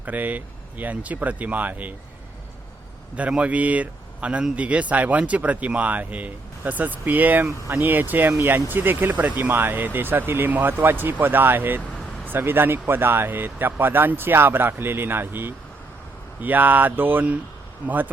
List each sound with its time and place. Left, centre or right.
0.0 s speech: centre
3.2 s a man's voice: centre